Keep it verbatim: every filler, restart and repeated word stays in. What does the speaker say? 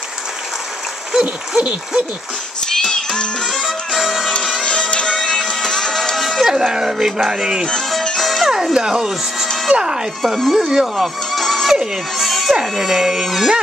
Hello, everybody. I'm the host, live from New York. It's Saturday night.